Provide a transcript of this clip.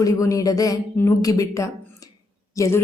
ಸುಳಿವು ನೀಡದೆ ನುಗ್ಗಿಬಿಟ್ಟ. ಎದುರು.